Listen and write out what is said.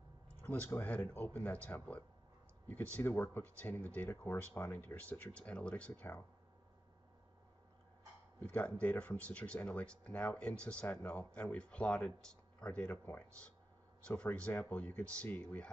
Let's go ahead and open that template. You can see the workbook containing the data corresponding to your Citrix Analytics account. We've gotten data from Citrix Analytics now into Sentinel, and we've plotted our data points. So for example, you could see we